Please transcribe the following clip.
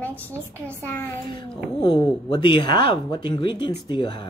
My cheese croissant. Oh, what do you have? What ingredients do you have?